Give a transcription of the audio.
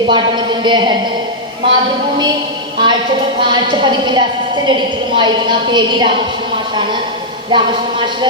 ഡിപ്പാർട്ട്മെൻറ്റിന്റെ ഹെഡും Mathrubhumi ആഴ്ചപ്പതിപ്പിന്റെ assistant എഡിറ്ററുമായിരുന്ന KV Ramakrishna മാഷാണ്. രാമകൃഷ്ണ മാഷ്.